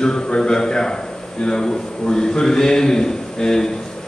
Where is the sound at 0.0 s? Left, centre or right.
Centre.